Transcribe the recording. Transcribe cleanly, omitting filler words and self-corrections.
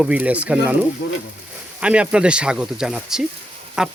কবি ইলিয়াস খান নানু, আমি আপনাদের স্বাগত জানাচ্ছি।